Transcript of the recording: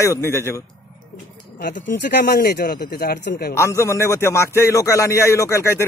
होत नाही त्याच्यावर. आता तुमचं काय मागणी आहे याच्यावर? आता त्याची अडचण काय? आमचं म्हणणं आहे त्या मागच्याही लोकांना आणि याही लोकांना काहीतरी.